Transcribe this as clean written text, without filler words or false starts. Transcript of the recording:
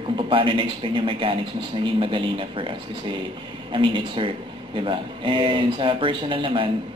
Kung paano na-explain yung mechanics, mas naging madali na for us kasi, I mean, it's her, di ba? And sa personal naman,